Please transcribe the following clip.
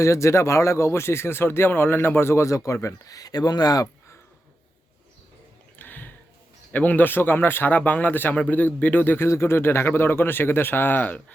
যেটা ভালো লাগে অবশ্যই স্ক্রিনশট দিয়ে আমার অনলাইন নাম্বার যোগাযোগ করবেন। এবং দর্শক, আমরা সারা বাংলাদেশে আমরা ভিডিও দেখে যদি কেউ ঢাকার বাইরে অর্ডার করেন, সেক্ষেত্রে।